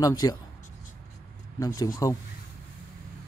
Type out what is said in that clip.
5 triệu, 5.0.